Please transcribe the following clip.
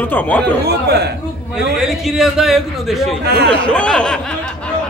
Tua moto? Ele queria andar, eu que não deixei. Não deixou?